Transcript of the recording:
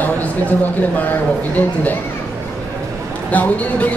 Now we just get to look and admire what we did today. Now we need a big